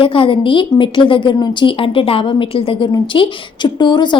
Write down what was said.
కాదండి, మెట్ల దగ్గర నుంచి అంటే డాబా మెట్ల దగ్గర నుంచి చుట్టూరు.